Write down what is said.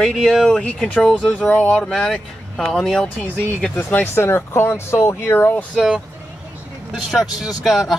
Radio, heat controls, those are all automatic. On the LTZ, you get this nice center console here also. This truck's just got a